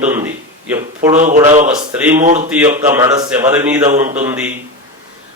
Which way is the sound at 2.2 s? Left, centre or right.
Right.